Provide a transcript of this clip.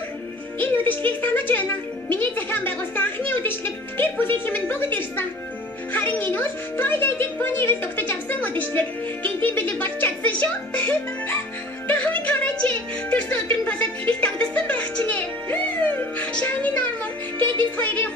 Энэ үдэшлэгийг санаж байна. Миний захиан байгуулсан анхны үдэшлэг гэр бүлийн хэмээн бүгд ирсэн. Харин энэ бол Twilight-ыг Ponyville дугтаж авсан үдэшлэг. Гэнэтийн бэлэг болж чадсан шүү. Гахмыг хараач. Төрсөн өдөр нь болоод их догдолсон байх чинь. Shining Armor Cadence хоёрын.